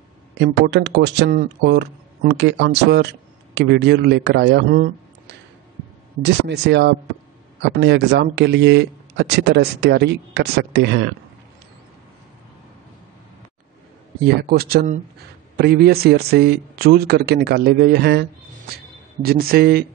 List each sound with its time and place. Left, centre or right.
0.4 s speech: right
14.2 s speech: right
19.2 s speech: right